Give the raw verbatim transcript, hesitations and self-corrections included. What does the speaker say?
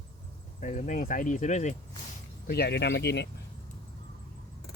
เออแม่งสายดีซะด้วยสิ ตัวใหญ่ด้วยนะเมื่อกี้นี้